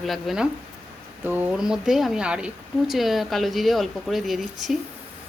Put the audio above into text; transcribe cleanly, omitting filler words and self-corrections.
লাগবে না। তো ওর মধ্যে আমি আর একটু কালো জিরে অল্প করে দিয়ে দিচ্ছি।